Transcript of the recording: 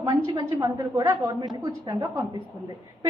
మంచి మంచి మందులు కూడా గవర్నమెంట్ ఉచితంగా పంపిస్తుంది.